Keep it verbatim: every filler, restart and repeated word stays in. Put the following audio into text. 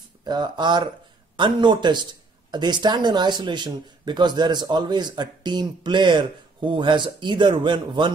uh, are unnoticed. They stand in isolation because there is always a team player who has either won, won.